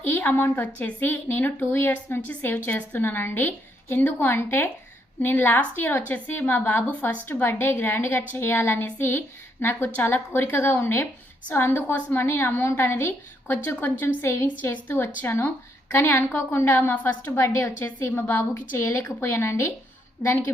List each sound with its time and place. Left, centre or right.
0.0 s a woman's voice: left
15.0 s a woman's voice: left